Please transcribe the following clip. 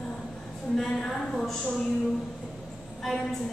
From then on, we'll show you the items in